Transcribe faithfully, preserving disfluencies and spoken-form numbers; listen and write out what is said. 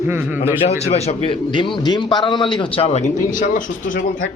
মানে এটা হচ্ছে ভাই সব ডিম ডিম পাড়ার মালিক হচ্ছে আল্লাহ, কিন্তু ইনশাআল্লাহ সুস্থ সবল থাকলে।